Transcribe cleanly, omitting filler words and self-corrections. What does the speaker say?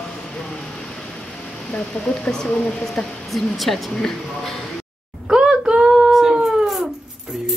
Да, погодка сегодня просто замечательная. Ку-ку! Всем привет.